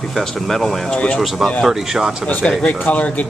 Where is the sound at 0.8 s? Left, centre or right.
Left.